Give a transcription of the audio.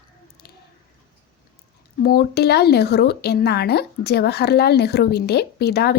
മോട്ടിലാൽ നെഹ്റു എന്നാണ് ജവഹർലാൽ നെഹ്റുവിന്റെ പിതാവിന്റെ.